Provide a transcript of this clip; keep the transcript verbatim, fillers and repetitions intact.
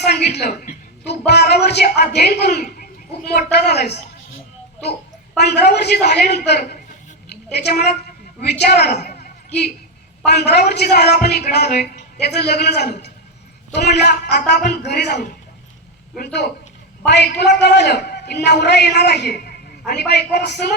सांगितलं, तू बारा वर्षे अध्ययन करून खूप मोठा झालायस. तो पंधरा वर्षे झाल्यानंतर त्याच्या मनात विचार आला की पंधरा वर्षे झाला आपण इकडं आलोय, त्याचं लग्न झालं होतं. तो म्हणला, आता आपण घरी जाऊ. म्हणतो बायकोला कळालं की नवरा येणार आहे आणि बायकोला समज.